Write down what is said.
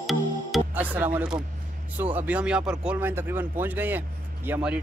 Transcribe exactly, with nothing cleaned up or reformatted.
अस्सलाम वालेकुम। सो अभी हम यहाँ पर कोल माइन तकरीबन पहुँच गए हैं। ये हमारी।